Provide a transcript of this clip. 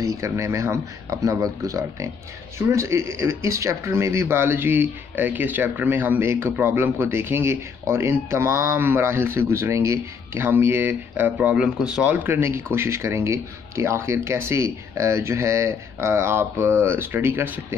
करने में हम अपना वक्त गुजारते हैं। स्टूडेंट्स, इस चैप्टर में भी, बायोलॉजी के इस चैप्टर में हम एक प्रॉब्लम को देखेंगे और इन तमाम मराहिल से गुजरेंगे कि हम ये प्रॉब्लम को सॉल्व करने की कोशिश करेंगे कि आखिर कैसे जो है आप स्टडी कर सकते।